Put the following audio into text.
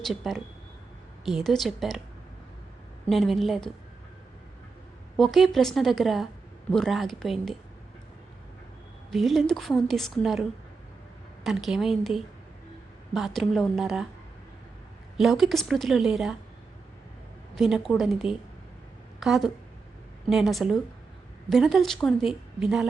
చెప్పారు, ఏదో చెప్పారు, నేను వినలేదు. ఒకే ప్రశ్న దగ్గర బుర్ర ఆగిపోయింది. వీళ్ళెందుకు ఫోన్ తీసుకున్నారు? తనకేమైంది? బాత్రూంలో ఉన్నారా? లౌకిక స్మృతిలో లేరా? వినకూడనిది కాదు, నేను అసలు వినదలుచుకోనిది వినాలా?